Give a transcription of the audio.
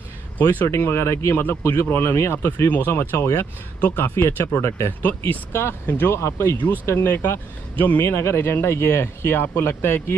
कोई स्वेटिंग वगैरह की मतलब कुछ भी प्रॉब्लम नहीं है। अब तो फ्री मौसम अच्छा हो गया तो काफ़ी अच्छा प्रोडक्ट है। तो इसका जो आपका यूज़ करने का जो मेन अगर एजेंडा ये है कि आपको लगता है कि